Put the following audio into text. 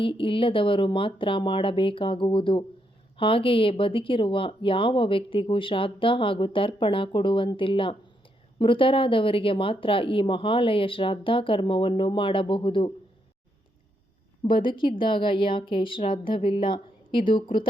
ಇಲ್ಲದವರು ಮಾತ್ರ ಮಾಡಬೇಕಾಗುವುದು. ಹಾಗೆಯೇ ಬದುಕಿರುವ ಯಾವ ವ್ಯಕ್ತಿಗೂ ಶ್ರಾದ್ದ ಹಾಗೂ ತರ್ಪಣ ಕೊಡುವಂತಿಲ್ಲ. ಮೃತರಾದವರಿಗೆ ಮಾತ್ರ ಈ ಮಹಾಲಯ ಶ್ರಾದ್ದ ಕರ್ಮವನ್ನು ಮಾಡಬಹುದು. ಬದುಕಿದ್ದಾಗ ಯಾಕೆ ಶ್ರಾದ್ದವಿಲ್ಲ? ಇದು ಕೃತ.